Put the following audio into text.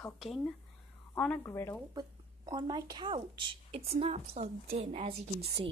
Cooking on a griddle on my couch. It's not plugged in, as you can see.